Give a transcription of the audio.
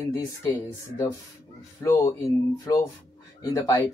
In this case, the flow in the pipe.